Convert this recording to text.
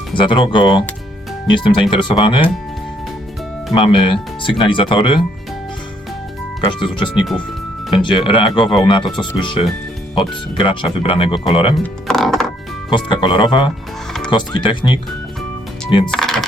Za drogo, nie jestem zainteresowany. Mamy sygnalizatory. Każdy z uczestników będzie reagował na to, co słyszy od gracza wybranego kolorem. Kostka kolorowa, kostki technik, więc.